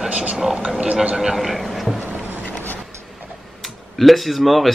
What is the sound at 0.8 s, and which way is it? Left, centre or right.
Speech, right.